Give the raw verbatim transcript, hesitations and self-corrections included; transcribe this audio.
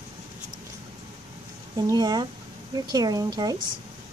Then you have your carrying case.